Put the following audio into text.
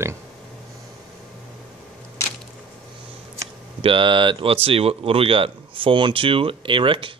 Got, let's see, what do we got? 412 AREC.